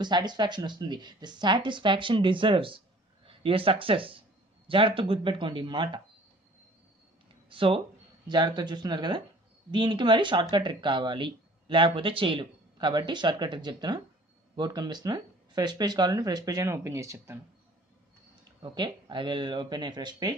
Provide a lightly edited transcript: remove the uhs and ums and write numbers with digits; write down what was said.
Satisfaction వస్తుంది. The satisfaction deserves your success. జాగ్రత్తగా గుర్తుపెట్టుకోండి ఈ మాట. సో జాగ్రత్తగా చూస్తున్నారు కదా, దీనికి మరి short cut trick కావాలి, లేకపోతే చేయలేవు. కాబట్టి short cut trick చెప్తున్నా. బోర్డు కనిపిస్తున్నా, ఫ్రెష్ పేజ్ కావాలంటే ఫ్రెష్ పేజ్ అయినా ఓపెన్ చేసి చెప్తాను. Okay, I will open a fresh page.